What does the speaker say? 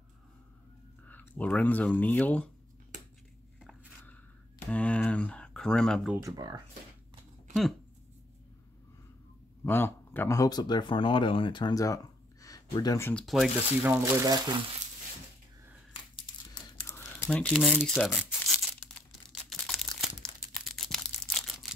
Lorenzo Neal. And Kareem Abdul-Jabbar. Well, got my hopes up there for an auto, and it turns out redemption's plagued us even on the way back in 1997.